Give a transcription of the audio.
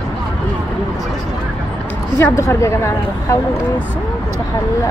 في عبد خارج يا جماعة، حاولوا إيه تحلقوا.